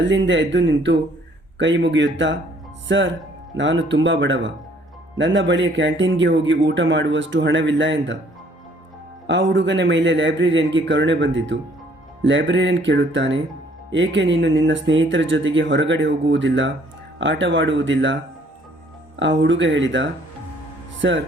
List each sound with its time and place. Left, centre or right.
0.0 s speech: right
9.2 s speech: right